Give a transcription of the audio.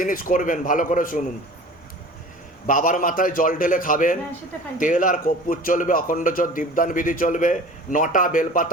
জিনিস করবেন, ভালো করে শুনুন। বাবার মাথায় জল ঢেলে খাবেন, তেল আর কর্পূর চলবে, অখণ্ডচর দীপদান বিধি চলবে, 9টা বেলপাতা।